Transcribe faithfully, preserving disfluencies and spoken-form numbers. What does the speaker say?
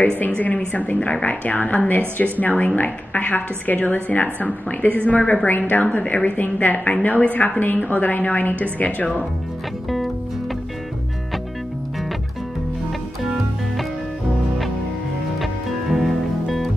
Those things are gonna be something that I write down on this, just knowing like I have to schedule this in at some point. This is more of a brain dump of everything that I know is happening or that I know I need to schedule.